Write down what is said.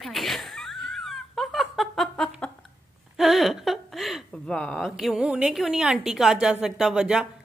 वाह, क्यों उन्हें क्यों नहीं आंटी कहा जा सकता? वजह?